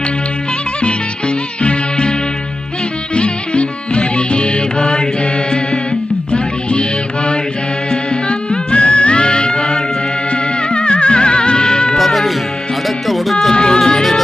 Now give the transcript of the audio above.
மரியே வாழ்க, மரியே வாழ்க, மரியே வாழ்க. பவனி அடக்க ஒடுக்கத்தோடு நடைபெற.